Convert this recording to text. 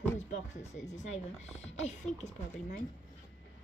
Whose box this is. It's not even. I think it's probably mine.